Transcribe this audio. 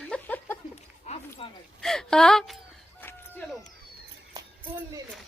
असं सांगायचं. हा. चलो, फोन ले लो.